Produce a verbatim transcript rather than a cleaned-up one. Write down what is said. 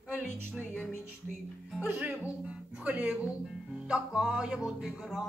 Личные мечты. Живу в хлеву, такая вот игра.